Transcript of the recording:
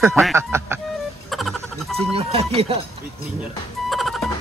Senior lagi ya. Senior.